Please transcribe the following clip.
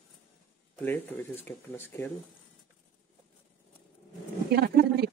Plate which is kept on a scale.